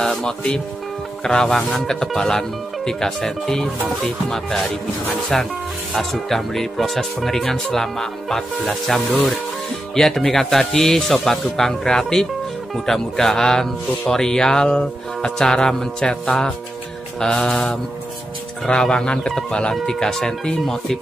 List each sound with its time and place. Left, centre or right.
0.0 s speech: centre
17.2 s speech: centre
18.8 s speech: left